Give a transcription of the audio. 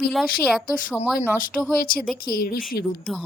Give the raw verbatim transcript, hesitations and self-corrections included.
বিলাসে এত সময় নষ্ট হয়েছে দেখে ঋষি রুদ্ধ হন।